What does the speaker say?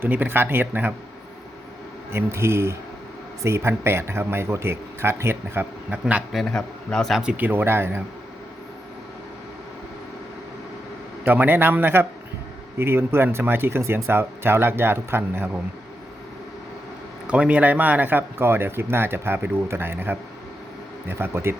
ตัวนี้เป็น Class H นะครับ MT 4008นะครับ Microtech Class H นะครับ หนักๆเลยนะครับราว30 กิโลได้นะครับ จะมาแนะนำนะครับ พี่ๆเพื่อนๆสมาชิกเครื่องเสียงชาวลากยาทุกท่านนะครับผม ก็ไม่มีอะไรมากนะครับ ก็เดี๋ยวคลิปหน้าจะพาไปดูตัวไหนนะครับ เดี๋ยวฝากกดติด